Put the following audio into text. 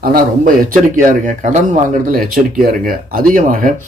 ஆனால் ரொம்ப எச்சரிக்கையாக இருங்க. கடன் வாங்குறதுல எச்சரிக்கையாக இருங்க. அதிகமாக.